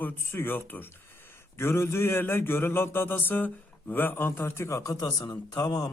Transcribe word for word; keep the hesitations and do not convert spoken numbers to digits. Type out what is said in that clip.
Örtüsü yoktur. Görüldüğü yerler Grönland Adası ve Antarktika kıtasının tamamı.